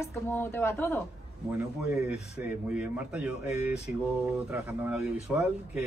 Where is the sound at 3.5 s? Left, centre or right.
Left.